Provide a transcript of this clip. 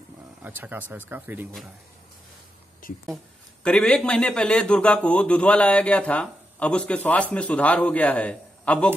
अच्छा खासा इसका फीडिंग हो रहा है। ठीक। करीब एक महीने पहले दुर्गा को दुधवा लाया गया था। अब उसके स्वास्थ्य में सुधार हो गया है। अब वो।